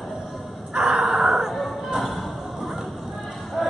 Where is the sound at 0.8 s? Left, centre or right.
Centre.